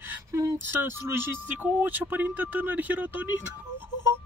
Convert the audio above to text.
Să slujiți, zic, o, ce părinte tânăr hirotonit.